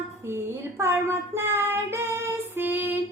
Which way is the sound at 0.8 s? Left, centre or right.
Right.